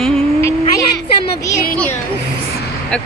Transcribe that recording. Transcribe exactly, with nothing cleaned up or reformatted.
I had some of Junior.